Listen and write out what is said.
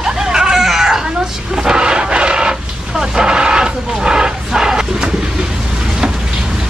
楽しくさ、母ちゃん遊ぼう。